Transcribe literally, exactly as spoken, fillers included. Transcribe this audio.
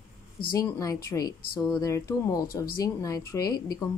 zinc nitrate. So there are two moles of zinc nitrate decomposed.